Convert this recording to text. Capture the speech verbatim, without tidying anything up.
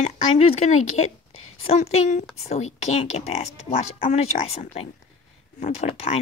I'm just gonna get something so he can't get past. Watch, I'm gonna try something. I'm gonna put a pineapple.